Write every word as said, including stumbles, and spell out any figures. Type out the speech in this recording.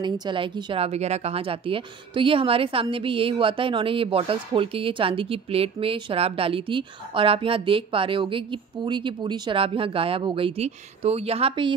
नहीं चला है कि शराब वगैरह कहाँ जाती है। तो ये हमारे सामने भी यही हुआ था, इन्होंने ये बॉटल्स खोल के ये चांदी की प्लेट में शराब डाली थी और आप यहाँ देख पा रहे होगे कि पूरी की पूरी शराब यहाँ गायब हो गई थी। तो यहाँ पे ये।